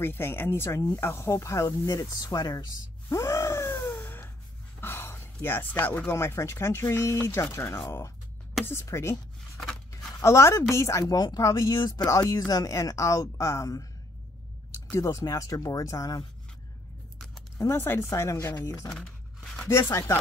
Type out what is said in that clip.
Everything. And these are a whole pile of knitted sweaters. Oh, yes, that would go in my French Country junk journal. This is pretty. A lot of these I won't probably use, but I'll use them and I'll do those master boards on them. Unless I decide I'm going to use them. This I thought